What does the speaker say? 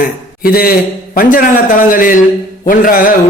இது பஞ்சரங்க தலங்களில் ஒன்றாக.